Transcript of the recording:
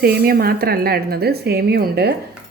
സേമിയ മാത്രമല്ല ഇടുന്നത്, സേമിയ ഉണ്ട്.